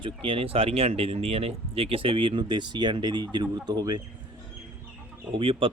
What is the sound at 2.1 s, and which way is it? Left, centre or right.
Speech, right.